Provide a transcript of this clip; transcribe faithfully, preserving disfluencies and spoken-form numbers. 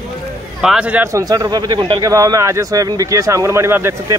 पाँच हजार उनसठ रुपये प्रति क्विंटल के भाव में आज ये सोयाबीन बिकी है शामगढ़ मंडी में। आप देख सकते हैं।